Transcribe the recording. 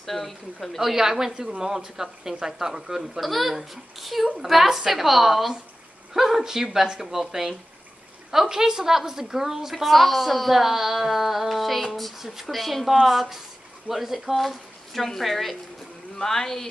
So you can put them in there. Oh yeah, I went through them all and took out the things I thought were good and put them in there. Cube basketball. Cube basketball thing. Okay, so that was the girls' box of the shaped subscription things. Box. What is it called? Drunk Parrot. My.